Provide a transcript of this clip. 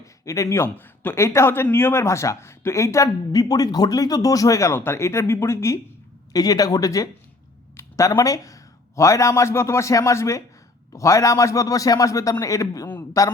এটা নিয়ম। তো এইটা হচ্ছে নিয়মের ভাষা। তো এইটার বিপরীত ঘটলেই তো দোষ হয়ে গেল। তার এটার বিপরীত কি? এই যে এটা ঘটেছে, তার মানে হয় রাম আসবে অথবা শ্যাম আসবে, হয় রাম আসবে অথবা শ্যাম আসবে। তার মানে এটা তার।